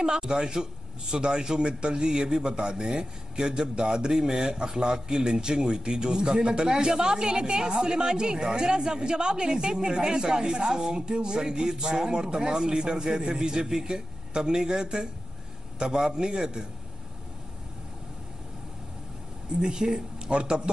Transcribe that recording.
सुधांशु मित्तल जी ये भी बता दें कि जब दादरी में अखलाक की लिंचिंग हुई थी, जो उसका कत्ल, जवाब ले लेते हैं सुलेमान जी, जरा जवाब ले लेते हैं, फिर संगीत सोम और तमाम लीडर गए थे बीजेपी के, तब नहीं गए थे? तब आप नहीं गए थे? देखिए, और तब तो।